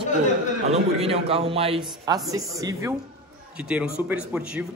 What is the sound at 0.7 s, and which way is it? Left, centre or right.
A man's voice, centre.